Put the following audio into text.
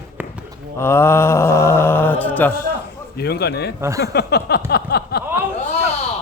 아, 진짜. 예언가네.